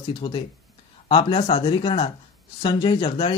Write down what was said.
होते. आपल्या सादरीकरणात संजय जगदाळे.